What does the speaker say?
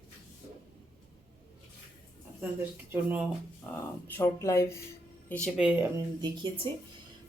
আপনাদের জন্য short life হিসেবে আমি দেখিয়েছি।